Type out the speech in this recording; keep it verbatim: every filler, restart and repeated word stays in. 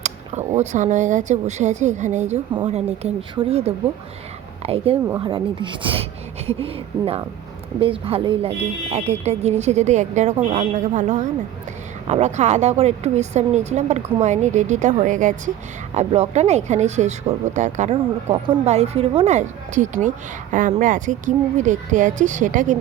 ও স্নান হয়ে গেছে, বসে আছে এখানে। এই যে মহারানীকে আমি সরিয়ে দেবো, একে আমি মহারানী দিয়েছি না, বেশ ভালোই লাগে। এক একটা জিনিসে যদি একটা রকম রান্নাকে ভালো হয় না। আমরা খাওয়া দাওয়া করে একটু বিশ্রাম নিয়েছিলাম, বাট ঘুমাইনি, রেডিটা হয়ে গেছি। আর ব্লগটা না এখানেই শেষ করবো, তার কারণ হলো কখন বাড়ি ফিরবো না ঠিক নেই। আর আমরা আজকে কী মুভি দেখতে যাচ্ছি সেটা কিন্তু।